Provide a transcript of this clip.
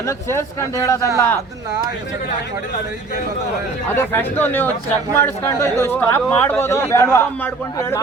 ಸೇರ್ಸ್ಕೊಂಡು ಹೇಳೋದಲ್ಲ. ಅದನ್ನ ಸರ್ಟಿಫೈ ಮಾಡಿ ಸರಿ ಇದೆಯಾ ಅಂತ. ಅದು ಫಸ್ಟ್ ನೀವು ಚೆಕ್ ಮಾಡಿಸ್ಕೊಂಡು ಇದು ಸ್ಟಾಪ್ ಮಾಡ್ಬೋದು ಬೇಡವಾ? ಮಾಡ್ಕೊಂಡು.